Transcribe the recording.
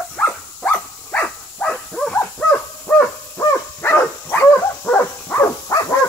(no speech)